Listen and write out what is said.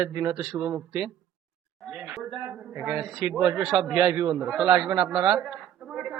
দিন হচ্ছে শুভ মুক্তি। এখানে সিট বসবে সব ভিআইপি বন্ধুরা, চলে আসবেন আপনারা।